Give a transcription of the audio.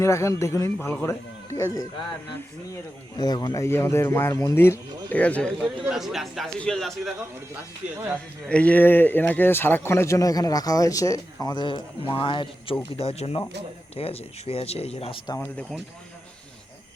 রাখেন, দেখে নিন ভালো করে, ঠিক আছে। এই দেখুন, এই যে আমাদের মায়ের মন্দির, ঠিক আছে। এই যে এনাকে সারাক্ষণের জন্য এখানে রাখা হয়েছে আমাদের মায়ের চৌকি দেওয়ার জন্য, ঠিক আছে। শুয়ে আছে। এই যে রাস্তা আমাদের দেখুন।